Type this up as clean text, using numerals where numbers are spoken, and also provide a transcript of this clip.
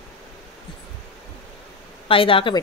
పైదాకా.